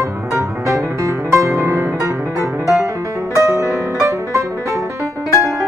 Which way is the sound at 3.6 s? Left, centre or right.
Left.